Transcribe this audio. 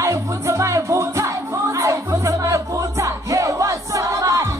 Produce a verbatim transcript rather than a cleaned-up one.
Ayivuthe mayivutha, ayivuthe mayivutha. Hey, what's up?